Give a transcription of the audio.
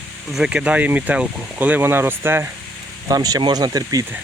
Викидає мітелку. Коли вона росте, там ще можна терпіти.